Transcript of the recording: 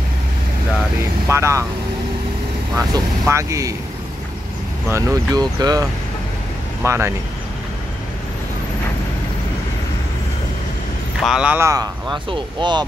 Dari Padang masuk pagi menuju ke mana ini? Palala masuk. Wah,